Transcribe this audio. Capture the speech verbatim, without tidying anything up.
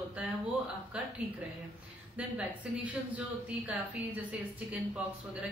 होता है वो आपका ठीक रहे। Then vaccination जो होती है काफी, जैसे चिकन पॉक्स वगैरह।